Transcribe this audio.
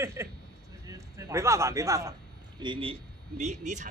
没办法，没办法，你场。